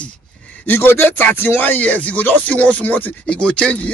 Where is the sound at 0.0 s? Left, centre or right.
Left.